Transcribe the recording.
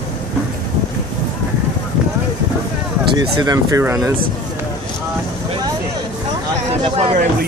Do you see them free runners? That's why we're able to.